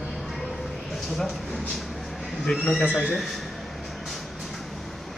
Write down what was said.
अच्छा सा देख लो क्या साइज है।